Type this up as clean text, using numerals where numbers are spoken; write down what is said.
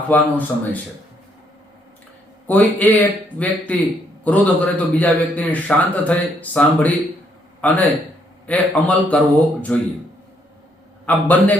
રાખવાનો સમય છે. કોઈ એક વ્યક્તિ ક્રોધ કરે તો બીજા વ્યક્તિને શાંત થઈ સાંભળી અને એ અમલ કરવો જોઈએ. આ બંને.